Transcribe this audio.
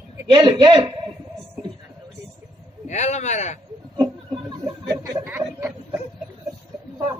ಏಳು ಏಳು. ಎಲ್ಲ ಮಾರ.